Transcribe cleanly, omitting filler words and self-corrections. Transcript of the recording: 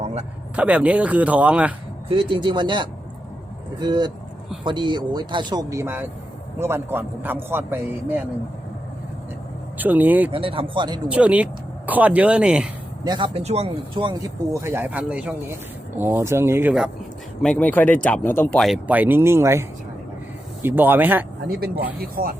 องละ ถ้าแบบนี้ก็คือท้องอะ คือจริง ๆ วันเนี้ยคือพอดีโอ้ยถ้าโชคดีมา เมื่อวันก่อนผมทำคลอดไปแม่หนึ่ง ช่วงนี้ งั้นได้ทำคลอดให้ดู ช่วงนี้คลอดเยอะนี่ เนี่ยครับเป็นช่วงที่ปูขยายพันธุ์เลยช่วงนี้ โอ้ช่วงนี้คือแบบ ไม่ค่อยได้จับเนอะต้องปล่อยปล่อยนิ่งๆไว้ ใช่ครับ อีกบ่อไหมฮะ อันนี้เป็นบ่อที่คลอด